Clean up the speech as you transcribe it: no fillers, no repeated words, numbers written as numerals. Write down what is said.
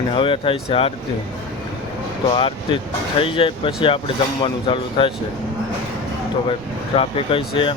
અને હવે થાય છે આરતી. તો આરતી થઈ જાય પછી આપણે જમવાનું ચાલુ થાય છે. તો ભાઈ, ટ્રાફિક છે.